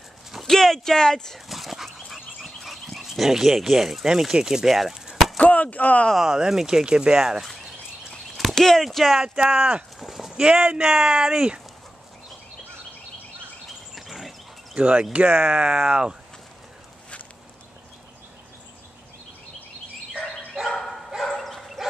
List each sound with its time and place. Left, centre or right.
0.3 s speech: centre
1.5 s dog: centre
2.4 s speech: centre
5.4 s speech: left
6.1 s speech: centre
8.4 s clip-clop: centre
8.8 s speech: centre
9.4 s speech: right
9.9 s a sound: centre
10.3 s speech: centre
13.9 s a sound: centre
14.8 s speech: right
20.6 s dog: centre